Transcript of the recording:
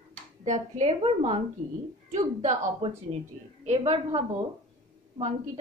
The clever monkey took the opportunity. এবার ভাবো, মাঙ্কিটা।